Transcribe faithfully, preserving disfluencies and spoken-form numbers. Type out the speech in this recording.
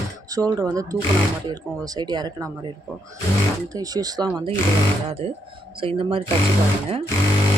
Shoulder வந்து தூக்குன மாதிரி இருக்கும், ஒரு சைடு இறக்குன மாதிரி இருக்கும். அந்த இஷ்யூஸ்லாம் வந்து இதில் வராது. ஸோ இந்த மாதிரி தச்சு பாருங்கள்.